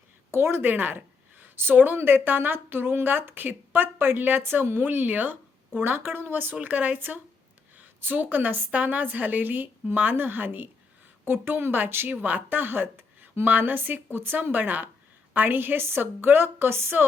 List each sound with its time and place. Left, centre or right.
0.3 s a woman's voice: right
0.6 s a woman's voice: right
4.9 s a woman's voice: right
13.4 s a woman's voice: right